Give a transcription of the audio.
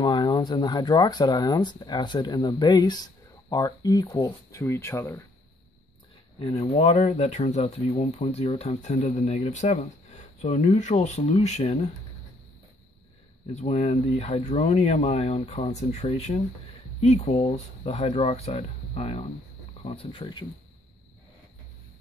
Ions and the hydroxide ions, the acid and the base, are equal to each other. And in water, that turns out to be 1.0 times 10 to the negative 7th. So a neutral solution is when the hydronium ion concentration equals the hydroxide ion concentration.